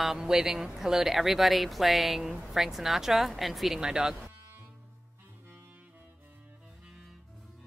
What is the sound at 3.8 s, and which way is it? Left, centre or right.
Speech, centre.